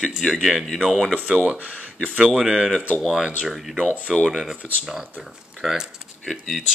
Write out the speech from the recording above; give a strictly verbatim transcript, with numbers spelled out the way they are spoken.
Again, you know when to fill it. You fill it in if the line's there. You don't fill it in if it's not there, okay? It eats.